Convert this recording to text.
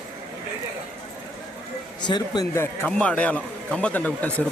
செருப்பு இந்த கம்ப அடையாளம், கம்பத்தண்டை விட்ட செருப்பு.